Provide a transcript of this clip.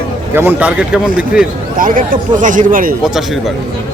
কেমন টার্গেট, কেমন বিক্রির? টার্গেট তো 85-র বাড়ি। 85-র বাড়ি।